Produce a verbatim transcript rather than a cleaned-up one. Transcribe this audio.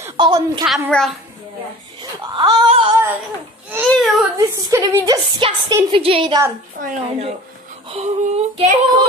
On camera. Yeah. Oh, ew, this is going to be disgusting for Jaden. I know. I know. Get.